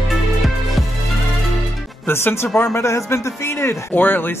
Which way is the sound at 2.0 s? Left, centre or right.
Left.